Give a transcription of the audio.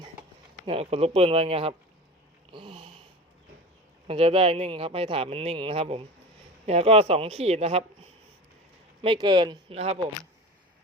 เนี่ยกดลูกปืนไว้เงี้ยครับ มันจะได้นิ่งครับ ให้ฐานมันนิ่งนะครับผม เนี่ยก็2 ขีดนะครับ ไม่เกินนะครับผม